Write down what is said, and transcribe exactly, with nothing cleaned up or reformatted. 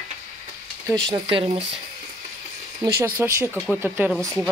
Точно термос. Ну, сейчас вообще какой-то термос не.